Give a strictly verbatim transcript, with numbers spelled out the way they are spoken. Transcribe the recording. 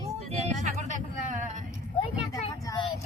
যে সাগর দেখা যায়। ওই দেখা যায়।